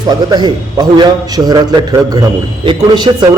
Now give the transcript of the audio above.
स्वागत आहे. पाहूया शहरातल्या ठळक घडामोडी. 1984.